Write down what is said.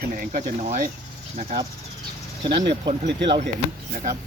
ขนงก็จะน้อยนะครับ ฉะนั้นเนี่ยผลผลิตที่เราเห็นนะครับ